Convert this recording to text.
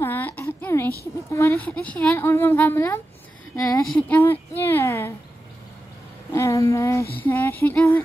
একটা রেসিপি তোমাদের সাথে শেয়ার করবো ভাবলাম, সেটা হচ্ছে।